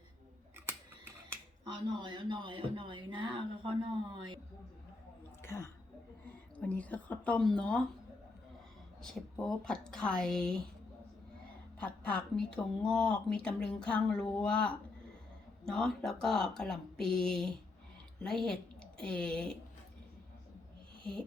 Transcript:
เอาหน่อยเอาหน่อยเอาหน่อยนะเอากับเขาหน่อย ค่ะ วันนี้ก็ข้าวต้มเนาะ เชฟโป๊ผัดไข่ ผัดผักมีถั่วงอก มีตำลึงข้างรั้ว เนาะแล้วก็กะหล่ำปี และเห็ด